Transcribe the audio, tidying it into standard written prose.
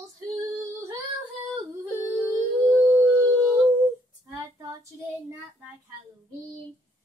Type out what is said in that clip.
Hoo, hoo, hoo, hoo. I thought you did not like Halloween.